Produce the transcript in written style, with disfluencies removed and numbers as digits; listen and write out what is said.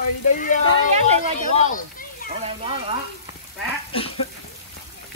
Đi đi qua chỗ đó. Leo đó rồi đó.